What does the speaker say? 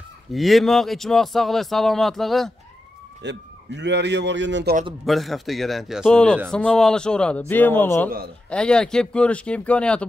Yemoq, ichmoq, sog'lik, salomatligi Uylariga borgandan tortib bir hafta garantiyasini beramiz. to'liq Sinab olishaveradi. Bemalol. Olishaveradi. Agar kelib ko'rishga imkoniyati.